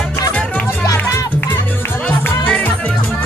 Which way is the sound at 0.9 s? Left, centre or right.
Left.